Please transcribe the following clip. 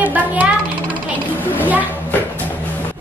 Bang ya, memang kayak gitu dia.